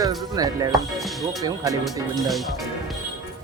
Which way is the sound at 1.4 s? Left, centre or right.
Centre.